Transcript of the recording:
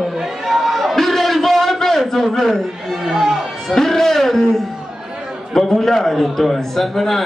Be ready for events, be ready. Babulale ntwana. Sanibonani.